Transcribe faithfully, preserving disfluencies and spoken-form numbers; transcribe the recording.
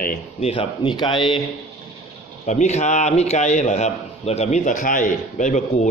นี่ครับนี่ไก่ ก็มีข่ามีไก่เหรอครับแล้วก็มีตะไคร้ใบมะกรูด